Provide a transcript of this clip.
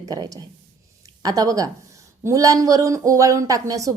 करायचे आहे. आता बघा, मुलांवरून ओवाळून टाकण्यासोबत.